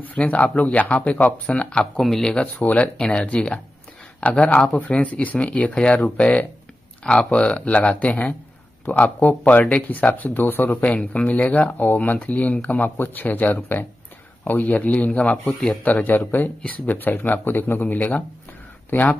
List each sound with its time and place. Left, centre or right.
0.0 s speech: left
2.0 s speech: centre
2.6 s speech: left
3.0 s speech: centre; by 10.8 s left
11.2 s speech: left
15.4 s speech: centre
15.8 s speech: left